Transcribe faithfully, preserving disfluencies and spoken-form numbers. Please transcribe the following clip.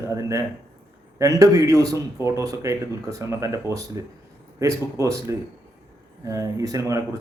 അതിന്റെ രണ്ട് വീഡിയോസും ഫോട്ടോസൊക്കെ ആയിട്ട് ദുൽഖർ സൽമാൻ തന്റെ പോസ്റ്റിൽ, ഫേസ്ബുക്ക് പോസ്റ്റിൽ ഈ സിനിമകളെക്കുറിച്ച്.